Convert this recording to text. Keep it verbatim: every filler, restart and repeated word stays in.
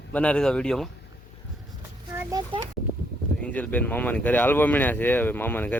બનાવી લીધો વિડીયોમાં. એન્જલબેન મામાની ઘરે હાલવા મળ્યા છે. હવે મામાને ઘરે.